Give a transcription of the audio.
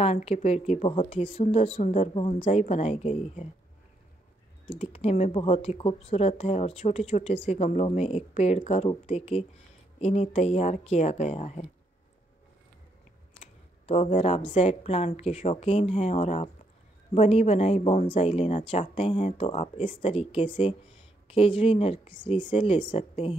Plant के पेड़ की बहुत ही सुंदर सुंदर बोनसाई बनाई गई है। दिखने में बहुत ही खूबसूरत है और छोटे छोटे से गमलों में एक पेड़ का रूप देके इन्हें तैयार किया गया है। तो अगर आप जेड प्लांट के शौकीन हैं और आप बनी बनाई बोनसाई लेना चाहते हैं तो आप इस तरीके से खेजड़ी नर्सरी से ले सकते हैं।